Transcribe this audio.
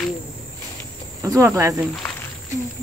Nso wɔ class mu.